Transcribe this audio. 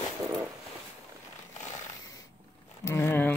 And